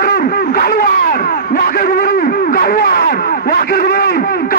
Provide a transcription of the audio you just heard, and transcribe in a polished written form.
Keluar, Wakil Gubernur keluar, Wakil Gubernur.